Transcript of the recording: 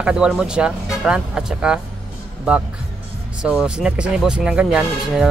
Naka-dual mode siya, front at saka back. So, sinet kasi ni Bossing ng ganyan, gusto niya.